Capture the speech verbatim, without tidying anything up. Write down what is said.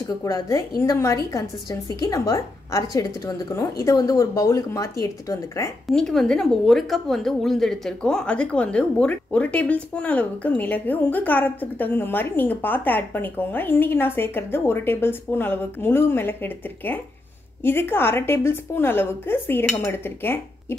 கூடாது. இந்த மாதிரி கன்சிஸ்டன்சிக்கு நம்ம அரைச்சி எடுத்துகிட்டு வந்துக்கணும். இதை வந்து ஒரு பவுலுக்கு மாற்றி எடுத்துகிட்டு வந்துக்கிறேன். இன்றைக்கி வந்து நம்ம ஒரு கப் வந்து உளுந்து எடுத்திருக்கோம். அதுக்கு வந்து ஒரு ஒரு டேபிள் ஸ்பூன் அளவுக்கு மிளகு, உங்கள் காரத்துக்கு தகுந்த மாதிரி நீங்கள் பார்த்து ஆட் பண்ணிக்கோங்க. இன்றைக்கி நான் சேர்க்கறது ஒரு டேபிள் ஸ்பூன் அளவுக்கு முழு மிளகு எடுத்திருக்கேன். இதுக்கு அரை டேபிள் ஸ்பூன் அளவுக்கு சீரகம் எடுத்திருக்கேன்.